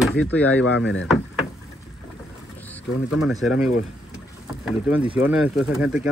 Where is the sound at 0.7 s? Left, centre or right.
Left.